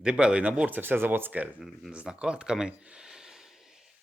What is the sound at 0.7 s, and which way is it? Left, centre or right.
Speech, right.